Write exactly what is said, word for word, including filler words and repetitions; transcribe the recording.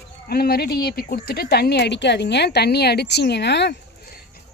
அந்த மாதிரி டிஏபி கொடுத்துட்டு தண்ணி அடிக்காதீங்க. தண்ணி அடிச்சிங்கன்னா.